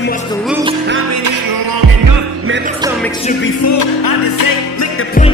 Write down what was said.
Much to lose. I've been eating long enough. Man, my stomach should be full. I just ate, lick the plate.